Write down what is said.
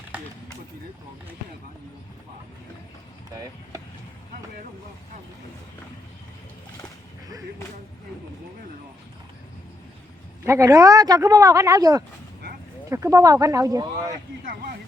ไหน แล้วก็เด้อเจ้าคือบ่เว้ากันเอาอยู่ เจ้าคือบ่เว้ากันเอาอยู่ โอ้ย